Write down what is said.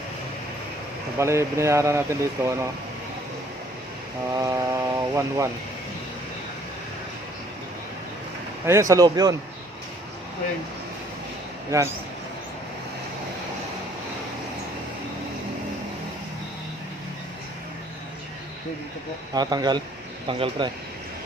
So, bale, binayaran natin dito, ano, 1-1. Ayun, sa loob yun. Ayan. Yan. Dito po. Ah, tanggal. Tanggal, pre.